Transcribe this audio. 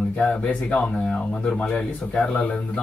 பேசிக்காக அவங்க வந்து ஒரு மலையாளி. ஸோ கேரளால இருந்து தான்.